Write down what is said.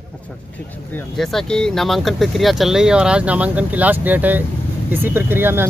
अच्छा ठीक, शुक्रिया। जैसा कि नामांकन प्रक्रिया चल रही है और आज नामांकन की लास्ट डेट है, इसी प्रक्रिया में।